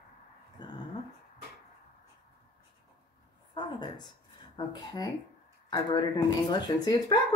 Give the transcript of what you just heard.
The Fathers. Okay, I wrote it in English and see it's backwards.